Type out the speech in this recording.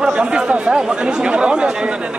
పంపిస్తాం సార్, ఒక నిమిషం.